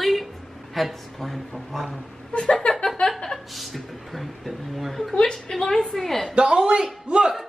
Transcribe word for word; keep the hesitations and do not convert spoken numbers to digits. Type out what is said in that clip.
Had this plan for a while. Stupid prank didn't work. Which, let me see it. The only, look!